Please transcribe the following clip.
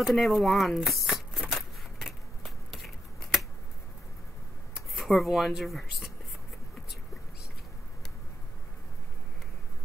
The Knave of Wands. Four of Wands reversed. Five of Wands reversed.